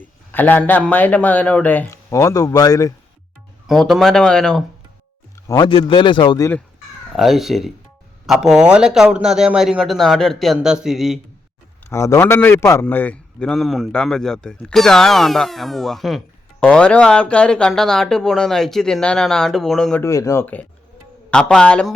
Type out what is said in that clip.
അല്ല, എന്റെ അമ്മായിന്റെ മകനോടെ? ഓൻ ദുബായില്. മൂത്തമ്മാന്റെ മകനോ? ഓൻ ജിദ്ദയില്, സൗദിയില്. അത് ശരി. അപ്പോൾ ഓലൊക്കെ അവിടുന്ന് അതേമാതിരി ഇങ്ങോട്ട് നാട് എടുത്തി എന്താ സ്ഥിതി? അതുകൊണ്ട് തന്നെ ഈ പറഞ്ഞത് ഇതിനൊന്നും മുണ്ടാൻ പറ്റാത്ത. എനിക്ക് ചായ വേണ്ട, ഞാൻ പോവാ. ഓരോ ആൾക്കാർ കണ്ട നാട്ടിൽ പോണ നയിച്ച് തിന്നാനാണ് ആണ്ട് പോണ ഇങ്ങോട്ട് വരുന്നതൊക്കെ. അപ്പൊ അലമ്പ്.